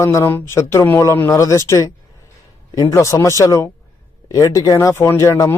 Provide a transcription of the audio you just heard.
బంధనం, శత్రుమూలం, నరదృష్టి, ఇంట్లో సమస్యలు ఏటికైనా ఫోన్ చేయండి అమ్మ.